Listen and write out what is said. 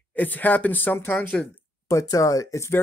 It happens sometimes, but it's very